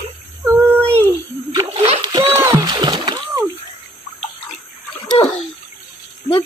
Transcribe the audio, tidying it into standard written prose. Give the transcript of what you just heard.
Uy! Let's go!